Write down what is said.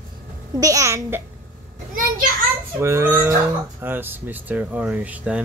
The end. Nandiyan si Well, as Mr. Orange.